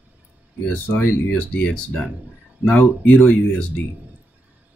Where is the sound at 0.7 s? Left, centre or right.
Left.